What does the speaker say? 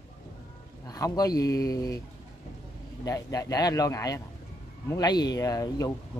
Không có gì để anh lo ngại hết. Muốn lấy gì ví dụ.